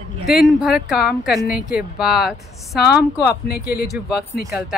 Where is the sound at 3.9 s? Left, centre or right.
Centre.